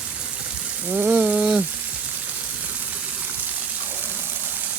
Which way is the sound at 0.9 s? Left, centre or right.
Right.